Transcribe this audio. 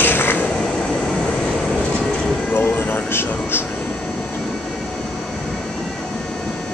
Rolling on the shuttle train.